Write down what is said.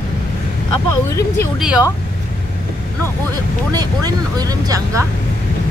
아빠 의림지 어디요? 너 우리는 의림지 안 가?